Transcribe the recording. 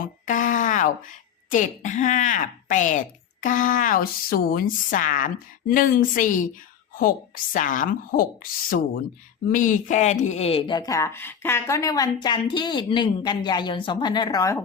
9 7 5 8 9 0 3 1 4 6 3 6 0 มีแค่นี้เองนะคะ ค่ะก็ในวันจันทร์ที่ 1 กันยายน